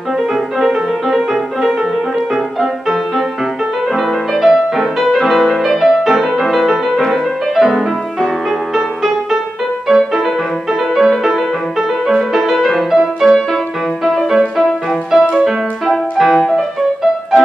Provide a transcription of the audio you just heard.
(no speech)